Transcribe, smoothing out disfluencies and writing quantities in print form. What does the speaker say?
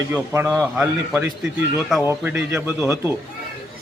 ગયો, પણ હાલની પરિસ્થિતિ જોતાં ઓપીડી જે બધું હતું.